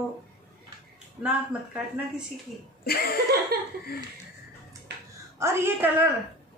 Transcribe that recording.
नाक मत काटना किसी की। और ये कलर।